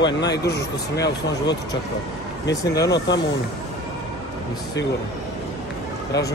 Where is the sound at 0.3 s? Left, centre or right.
Left.